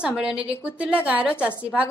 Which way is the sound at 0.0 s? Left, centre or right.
Centre.